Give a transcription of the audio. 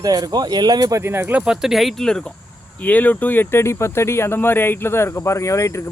தான் இருக்கும். எல்லாமே பார்த்தீங்கன்னாக்கல 10 அடி ஹைட்டில் இருக்கும். 7 to 8 அடி 10 அடி அந்த மாதிரி ஹைட்டில் தான் இருக்கும். பாருங்கள் எவ்வளோ ஹைட் இருக்குது.